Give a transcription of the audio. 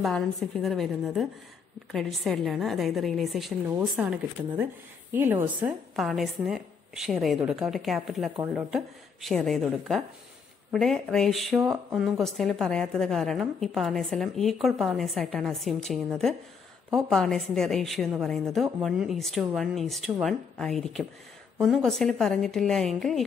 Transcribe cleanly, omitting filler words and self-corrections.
Balancing figure വരുന്നത് credit സൈഡിലാണ്, അതായത് റിയലൈസേഷൻ ലോസ് ആണ് കിട്ടുന്നത്. ഈ ലോസ് പാർട്ണേഴ്സിന് ഷെയർ ചെയ്ത് കൊടുക്കുക, അവരുടെ ക്യാപിറ്റൽ അക്കൗണ്ടിലോട്ട് ഷെയർ ചെയ്ത് കൊടുക്കുക. ഇവിടെ റേഷ്യോ ഒന്നും ക്വസ്റ്റ്യനിൽ പറയാത്തത് കാരണം ഈ പാർട്ണേഴ്സ് എല്ലാം ഈക്വൽ പാർട്ണേഴ്സ് ആയിട്ടാണ് അസ്യൂം ചെയ്യുന്നത്. അപ്പോൾ പാർട്ണേഴ്സിന്റെ റേഷ്യോ എന്ന് പറയുന്നത് 1:1:1 ആയിരിക്കും. ഒന്നും ക്വസ്റ്റ്യനിൽ പറഞ്ഞിട്ടില്ല എങ്കിൽ ഈ